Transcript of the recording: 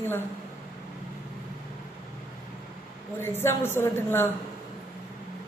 ஒரு எக்ஸாம்பிள் சொல்லட்டுங்களா?